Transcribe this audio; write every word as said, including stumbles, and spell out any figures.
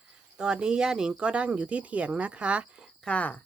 ตอนนี้ย่าหนิงก็นั่งอยู่ที่เถียงนะคะค่ะ